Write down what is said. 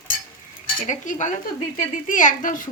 এটা কি বলো তো, দিতে দিতেই একদম।